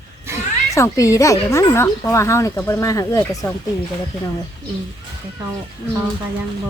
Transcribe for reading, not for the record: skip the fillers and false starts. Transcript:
2 ปีได้แล้วมั้งเนาะ เพราะว่าเฮานี่ก็บ่ได้มาหาเอื้อยก็ 2 ปีแล้วพี่น้องเอ้ย แต่เขาก็ยังบ